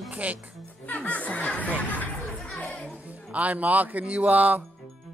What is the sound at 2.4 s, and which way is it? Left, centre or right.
Music, left.